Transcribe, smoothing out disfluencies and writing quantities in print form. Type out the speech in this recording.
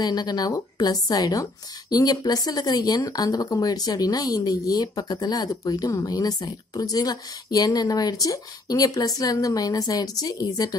என்ன கண்ணாகும்? ப்ளஸ் ஆகிடும். இங்கே ப்ளஸ்ஸில் இருக்கிற என் அந்த பக்கம் போயிடுச்சு அப்படின்னா இந்த ஏ பக்கத்தில் அது போயிட்டு மைனஸ் ஆகிடும். புரிஞ்சுங்களா? என் என்னவாயிடுச்சு? இங்கே ப்ளஸ்ல இருந்து மைனஸ் ஆயிடுச்சு. இசட்.